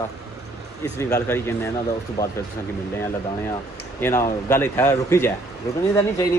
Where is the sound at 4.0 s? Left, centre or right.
Centre.